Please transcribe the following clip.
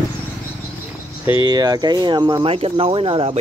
Thì cái máy kết nối nó đã bị.